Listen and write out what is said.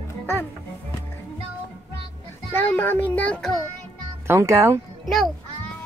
No, Mommy, no go. Don't go? No.